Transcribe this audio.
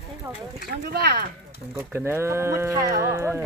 Zoo nkauj kawg na.